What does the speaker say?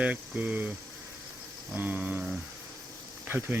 8톤.